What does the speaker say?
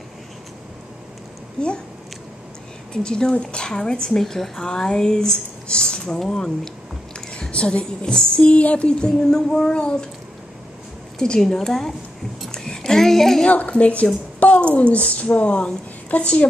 Yeah. And you know, carrots make your eyes strong so that you can see everything in the world. Did you know that? And milk makes your bones strong. That's your